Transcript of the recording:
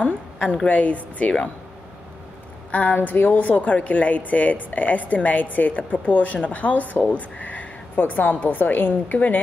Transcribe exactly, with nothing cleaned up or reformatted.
And gray is zero. And we also calculated, estimated the proportion of households. For example, so in Greenwich,